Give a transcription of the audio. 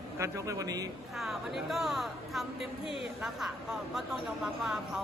การชกในวันนี้ ค่ะ วันนี้ก็ทำเต็มที่แล้วค่ะ ก็ต้องยอมรับว่าเขา